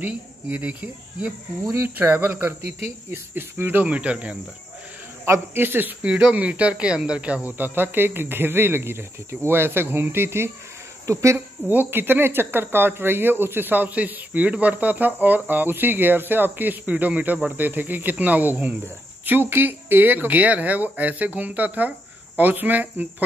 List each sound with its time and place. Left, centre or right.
0.0 s speech: right
1.7 s speech: right
2.8 s speech: right
3.8 s speech: right
5.5 s speech: right
6.0 s speech: right
7.4 s speech: right
11.1 s speech: right
11.3 s speech: right